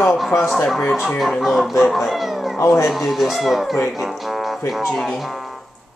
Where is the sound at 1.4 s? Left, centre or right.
Centre.